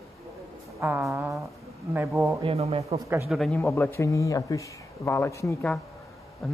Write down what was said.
A nebo jenom jako v každodenním oblečení, ať už válečníka.